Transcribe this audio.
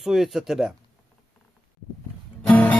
Стосується тебе.